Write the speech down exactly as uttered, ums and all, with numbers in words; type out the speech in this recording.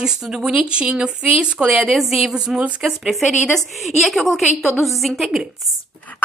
Tudo bonitinho, fiz, colei adesivos, músicas preferidas e aqui eu coloquei todos os integrantes.